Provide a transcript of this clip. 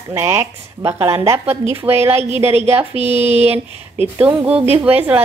Next bakalan dapet giveaway lagi dari Gavin. Ditunggu giveaway selanjutnya.